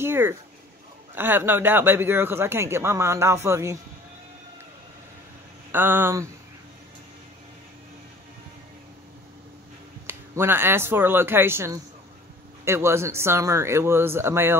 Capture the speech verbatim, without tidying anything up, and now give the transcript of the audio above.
Here. I have no doubt, baby girl, because I can't get my mind off of you. Um, when I asked for a location, it wasn't Summer. It was a male.